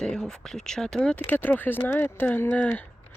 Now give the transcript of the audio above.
Його включати. Воно таке трохи, знаєте, не.